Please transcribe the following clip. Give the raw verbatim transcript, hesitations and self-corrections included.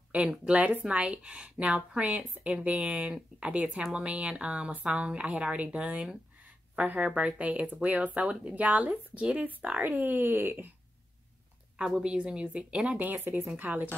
And Gladys Knight, now Prince, and then I did Tamela Mann, um, a song I had already done for her birthday as well. So y'all, let's get it started. I will be using music, and I danced to this in college.